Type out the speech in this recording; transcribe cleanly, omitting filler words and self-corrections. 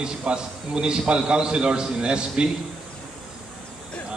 Municipal Councilors in SB.